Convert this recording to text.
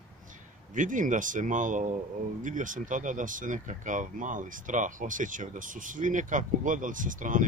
Vidim da se malo, vidio sam tada da se nekakav mali strah osjećao, da su svi nekako gledali sa strane.